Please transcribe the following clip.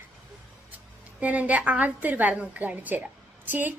ഞാൻ എന്റെ ആദ്യത്തെ ഒരു വര നിങ്ങൾക്ക് കാണിച്ചു തരാം.